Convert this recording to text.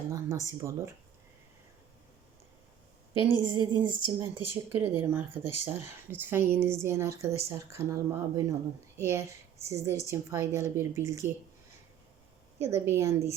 Nasip olur. Beni izlediğiniz için ben teşekkür ederim arkadaşlar. Lütfen yeni izleyen arkadaşlar kanalıma abone olun. Eğer sizler için faydalı bir bilgi ya da beğendiyseniz.